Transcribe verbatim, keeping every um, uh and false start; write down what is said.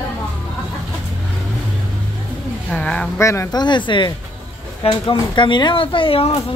Ah, bueno, entonces eh, caminemos pues, y vamos.